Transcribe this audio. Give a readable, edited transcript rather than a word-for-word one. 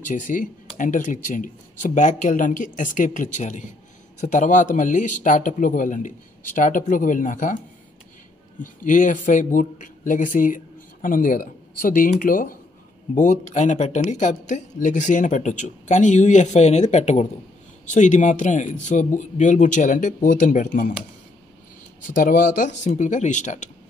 చేసి enter click చేయండి. So బ్యాక్కి వెళ్ళడానికి ఎస్కేప్ క్లిక్ చేయాలి. సో తర్వాత మళ్ళీ స్టార్టప్లోకి వెళ్ళండి. స్టార్టప్లోకి వెళ్ళినాక UEFI boot legacy అని ఉంది కదా, సో దీంట్లో బోత్ అయినా పెట్టండి, కాకపోతే లెగసీ అయినా పెట్టొచ్చు, కానీ UEFI అనేది పెట్టకూడదు. సో ఇది మాత్రం, so dual boot చేయాలంటే బోత్ అని పెడుతున్నాం మనం. సో తర్వాత సింపుల్గా రీస్టార్ట్.